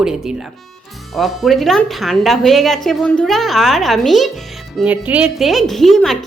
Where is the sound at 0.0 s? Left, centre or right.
Centre.